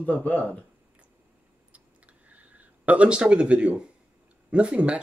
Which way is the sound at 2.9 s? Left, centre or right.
Centre.